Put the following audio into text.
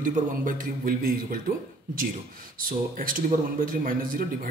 The power 1 by 3 will be equal to 0. So x to the power 1 by 3 minus 0 divided.